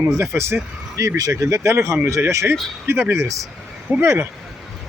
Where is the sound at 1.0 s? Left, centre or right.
Right.